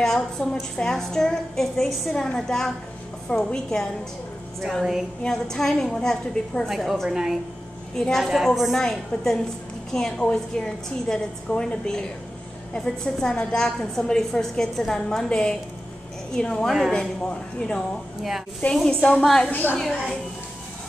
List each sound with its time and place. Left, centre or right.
0.0 s a woman's voice: centre
5.2 s a woman's voice: centre
6.7 s a woman's voice: centre
7.9 s a woman's voice: centre
8.2 s a woman's voice: centre
8.7 s a woman's voice: centre
18.6 s a woman's voice: left
19.2 s a woman's voice: centre
19.5 s a woman's voice: left